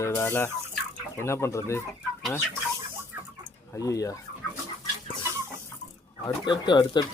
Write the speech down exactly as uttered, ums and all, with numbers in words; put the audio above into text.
வேலை. என்ன பண்ணுறது? ஆ, ஐயா, அடுத்தடுத்து அடுத்தடுத்து.